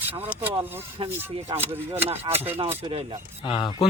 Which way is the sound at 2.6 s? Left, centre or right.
Centre.